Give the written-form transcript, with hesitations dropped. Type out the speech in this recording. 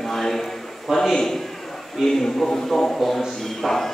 来反映，因为国民党当时党。